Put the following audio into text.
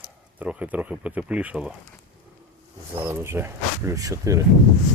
Трохи-трохи потеплішало. Зараз вже плюс 4.